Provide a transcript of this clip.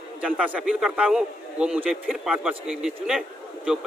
जनता से अपील करता हूँ वो मुझे फिर 5 वर्ष के लिए चुने। जो।